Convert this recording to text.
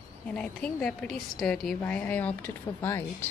And I think they're pretty sturdy. Why I opted for white.